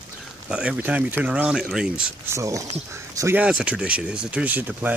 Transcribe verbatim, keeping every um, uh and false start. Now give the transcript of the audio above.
Uh, every time you turn around, it rains. So, so yeah, it's a tradition. It's a tradition to plant.